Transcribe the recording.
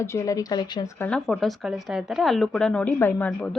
Jewellery ಕಲೆಕ್ಷನ್ಸ್ಗಳನ್ನ photos ಕಳಿಸ್ತಾ ಇರ್ತಾರೆ. ಅಲ್ಲೂ ಕೂಡ ನೋಡಿ ಬೈ ಮಾಡ್ಬೋದು.